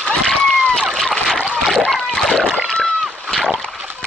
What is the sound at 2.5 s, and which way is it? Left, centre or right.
Splash, centre.